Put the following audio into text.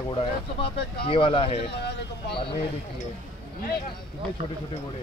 घोड़ा है, ये वाला है। बाद में ये देखिए, कितने छोटे छोटे घोड़े।